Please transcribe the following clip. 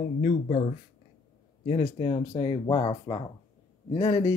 New Birth. You understand what I'm saying? Wildflower. None of these.